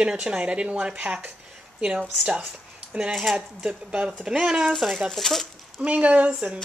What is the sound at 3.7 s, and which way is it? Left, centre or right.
Speech, centre.